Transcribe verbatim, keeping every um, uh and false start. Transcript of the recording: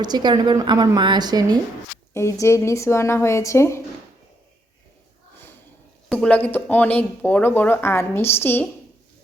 করছি, কারণ এবার আমার মা আসেনি। এই যে লিচু আনা হয়েছে, এগুলা কিন্তু অনেক বড় বড় আর মিষ্টি।